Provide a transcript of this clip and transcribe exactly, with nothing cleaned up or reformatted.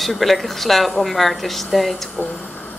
Super lekker geslapen, maar het is tijd om